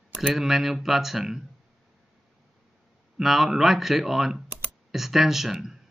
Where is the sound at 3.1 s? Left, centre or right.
Centre.